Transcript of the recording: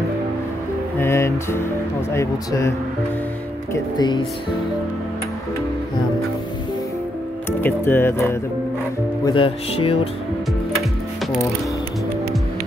And I was able to get these, get the weather shield or.